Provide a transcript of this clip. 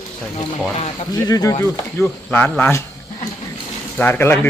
ใส่เห็ดขอน อยู่ หลาน หลาน หลานกำลัง